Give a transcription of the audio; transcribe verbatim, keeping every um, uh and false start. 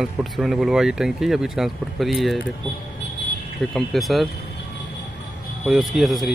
Transport से मैंने बुलवाई टंकी, अभी ट्रांसपोर्ट पर ही है। देखो ये कंप्रेसर और ये उसकी एसेसरी।